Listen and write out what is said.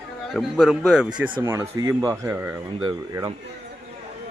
ரொம்ப ரொம்ப விசேஷமான சுயம்பாக வந்த இடம்.